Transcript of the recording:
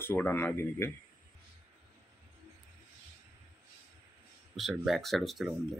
కూడా ఉన్నాయి దీనికి. బ్యాక్ సైడ్ వస్తే ఉంది.